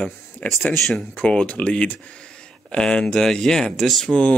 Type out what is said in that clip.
extension cord lead, and yeah, this will